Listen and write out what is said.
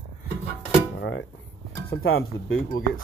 All right. Sometimes the boot will get